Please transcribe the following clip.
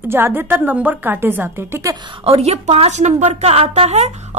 ज्यादातर नंबर काटे जाते हैं, ठीक है। और ये 5 नंबर का आता है।